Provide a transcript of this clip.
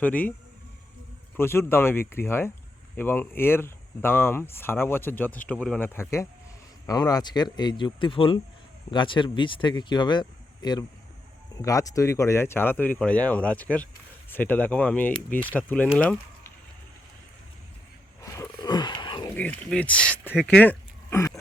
বছরই প্রচুর দামে বিক্রি হয় এবং এর দাম সারা বছর যথেষ্ট পরিমাণে থাকে। আমরা আজকের এই যুক্তি ফুল গাছের বীজ থেকে কিভাবে এর গাছ তৈরি করা যায়, চারা তৈরি করা যায়, আমরা আজকের সেটা দেখাবো। আমি এই বীজটা তুলে নিলাম। বীজ থেকে।